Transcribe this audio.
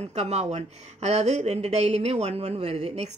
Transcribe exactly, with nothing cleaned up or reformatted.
Comma one, அதாவது ரெண்டு டைலையுமே one one வருது. நெக்ஸ்ட்.